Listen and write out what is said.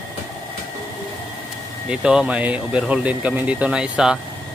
Dito may overhaul din kami dito na isa.